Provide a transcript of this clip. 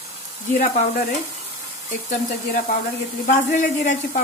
जिरा powder आहे, 1 चमचा जिरा powder घेतली, भाजलेल्या जिऱ्याची.